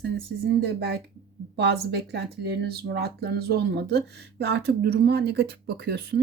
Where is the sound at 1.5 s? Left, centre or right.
Right.